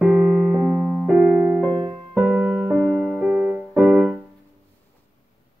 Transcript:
(no speech)